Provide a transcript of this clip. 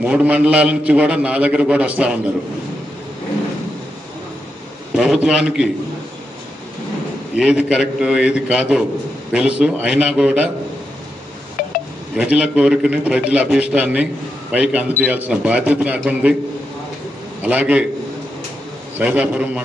3 మండలాల నుంచి కూడా నా దగ్గర కూడా వస్తూ ఉన్నారు. ప్రభుత్వానికి ఏది కరెక్టో ఏది కాదో తెలుసు, అయినా కూడా ప్రజల కోరికని ప్రజల అభీష్టాన్ని పైకి అందజేయాల్సిన బాధ్యత నాకుంది. అలాగే సైదాపురం.